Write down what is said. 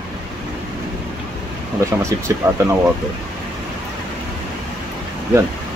Wala siyang masipsip ata na water. Yan.